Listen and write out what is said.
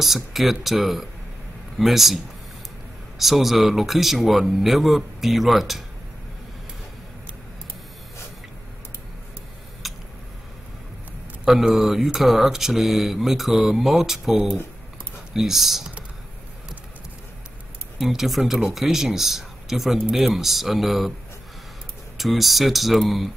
Just get messy, so the location will never be right. And you can actually make multiple this in different locations, different names, and to set them.